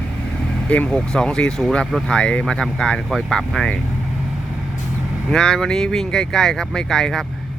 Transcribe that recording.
M6240 ครับรถไถมาทำการคอยปรับให้ งานวันนี้วิ่งใกล้ๆครับไม่ไกลครับ